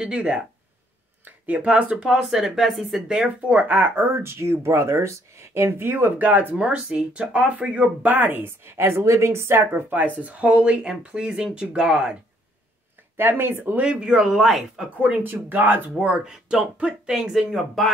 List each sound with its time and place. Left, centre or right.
0.0 s speech: centre
3.4 s speech: right
6.5 s speech: centre
13.2 s speech: right
13.7 s speech: right
14.2 s speech: centre
15.0 s speech: right
16.0 s speech: centre